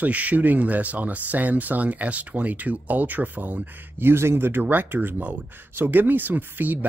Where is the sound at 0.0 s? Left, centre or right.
Right.